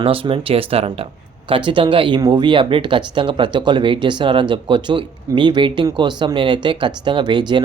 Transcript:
Announcement చేస్తారంట. ఖచ్చితంగా ఈ మూవీ అప్డేట్ ఖచ్చితంగా ప్రతి ఒక్కరు వెయిట్ చేస్తున్నారని చెప్పుకోవచ్చు. మీ వెయిటింగ్ కోసం నేనైతే ఖచ్చితంగా వెయిట్ చేయను.